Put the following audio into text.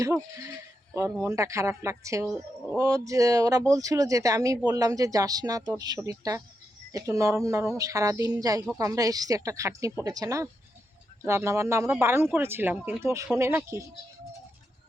ওর মনটা খারাপ লাগছে। ও যে ওরা বলছিল যেতে, আমি বললাম যে যাস না, তোর শরীরটা একটু নরম নরম, সারাদিন যাই হোক আমরা এসেছি, একটা খাটনি পড়েছে না, রান্নাবান্না আমরা বারণ করেছিলাম, কিন্তু ও শোনে না কি।